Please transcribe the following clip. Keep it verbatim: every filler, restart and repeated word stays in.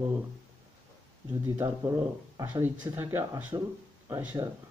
যদি তারপরও আসার ইচ্ছে থাকে আসুন, আইসা।